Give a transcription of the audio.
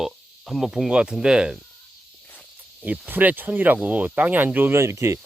한번 본 것 같은데, 이 풀의 천이라고 땅이 안 좋으면 이렇게.